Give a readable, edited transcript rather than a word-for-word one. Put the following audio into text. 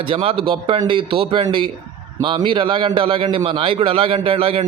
జమాత్ గొప్ప అండి, తోపండి, మా అమీర్ ఎలాగంటే అలాగండి, మా నాయకుడు ఎలాగంటే ఎలాగండి.